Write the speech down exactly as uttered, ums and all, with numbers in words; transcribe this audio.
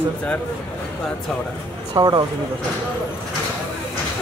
चार पाँच छवटा। छवटा औषधि पसल।